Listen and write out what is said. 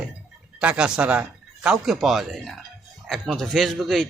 টাকা ছাড়া কাউকে পাওয়া যায় না, একমাত্র ফেসবুকেই।